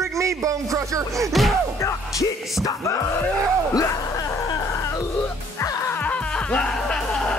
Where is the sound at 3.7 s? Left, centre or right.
Left.